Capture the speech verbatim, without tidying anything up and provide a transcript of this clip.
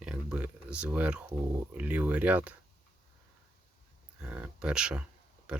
Якби зверху лівий ряд, е, перша,